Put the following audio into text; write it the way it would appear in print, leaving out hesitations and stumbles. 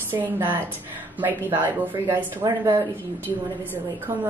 That might be valuable for you guys to learn about if you do want to visit Lake Como.